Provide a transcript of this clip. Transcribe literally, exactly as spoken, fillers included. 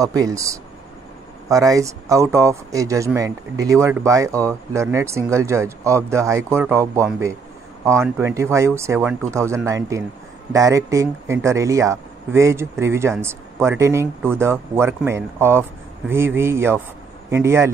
Appeals arise out of a judgment delivered by a learned single judge of the High Court of Bombay on twenty-five seven two thousand nineteen, directing inter alia wage revisions pertaining to the workmen of V V F India.